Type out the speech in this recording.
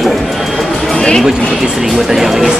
Dan gue jemput istri gue tadi yang lagi.